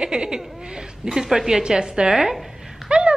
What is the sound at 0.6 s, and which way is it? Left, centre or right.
Speech, centre.